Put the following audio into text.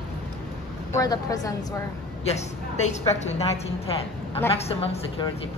Where the prisons were. Yes, dates back to 1910, a maximum security.